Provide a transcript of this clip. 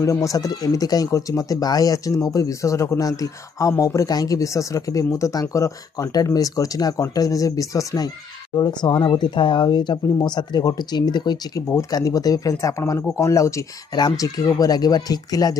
ମୋ ସାଥିରେ ଏମିତି କାହିଁ କରୁଛି? ମୋତେ ବାହା ହେଇ ଆସିଛନ୍ତି, ମୋ ଉପରେ ବିଶ୍ୱାସ ରଖୁନାହାନ୍ତି। ହଁ, ମୋ ଉପରେ କାହିଁକି ବିଶ୍ୱାସ ରଖିବେ? ମୁଁ ତ ତାଙ୍କର କଣ୍ଟ୍ରାକ୍ଟ ମ୍ୟାରେଜ୍ କରିଛି ନା, କଣ୍ଟ୍ରାକ୍ଟ ମ୍ୟାରେଜ୍ ବିଶ୍ୱାସ ନାହିଁ, କେବଳ ସହାନୁଭୂତି ଥାଏ, ଆଉ ଏଇଟା ପୁଣି ମୋ ସାଥିରେ ଘଟୁଛି। ଏମିତି କହି ଚିକି ବହୁତ କାନ୍ଦିବ। ତେବେ ଫ୍ରେଣ୍ଡସ୍, ଆପଣମାନଙ୍କୁ କ'ଣ ଲାଗୁଛି, ରାମ ଚିକିଙ୍କ ଉପରେ ରାଗିବା ଠିକ୍ ଥିଲା?